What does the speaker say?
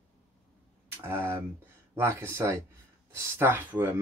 Like I say, the staff were